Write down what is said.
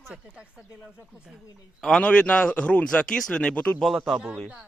Мати так садила вже після війни. Воно, видно, ґрунт закислений, бо тут болота були. Да.